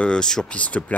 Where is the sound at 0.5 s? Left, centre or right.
Left.